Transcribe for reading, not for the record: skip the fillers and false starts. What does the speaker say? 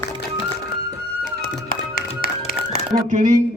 Training.